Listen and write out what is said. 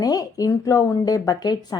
ఇంట్లో ఉండే బకెట్స్.